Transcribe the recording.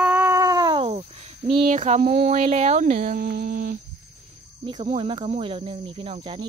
ว มีขโมยแล้วหนึ่ง มีขโมยมาขโมยแล้วหนึ่งนี่พี่น้องจ๋า นี่